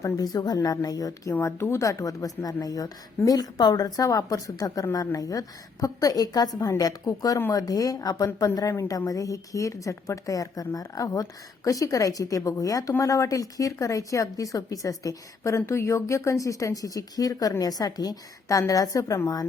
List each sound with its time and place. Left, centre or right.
0.2 s a woman's voice: left
1.4 s a woman's voice: left
2.0 s a woman's voice: left